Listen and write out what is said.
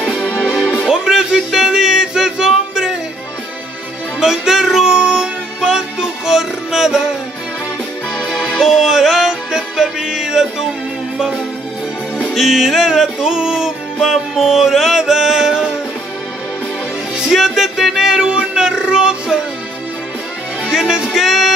Hombre, si te dices hombre, no interrumpas tu jornada, o harás de esta vida tumba y de la tumba morada. Si has de tener una rosa, tienes que